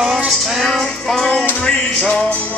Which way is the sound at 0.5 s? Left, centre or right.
Centre.